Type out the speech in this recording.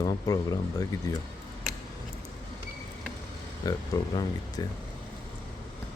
Zaman program da gidiyor. Evet, program gitti.